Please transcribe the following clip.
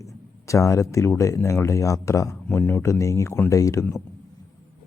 ചാരത്തിലൂടെ ഞങ്ങളുടെ യാത്ര മുന്നോട്ട് നീങ്ങിക്കൊണ്ടേയിരുന്നു.